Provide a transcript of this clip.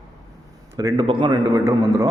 ரெண்டு பக்கம் ரெண்டு பெட்ரூம் வந்துடும்.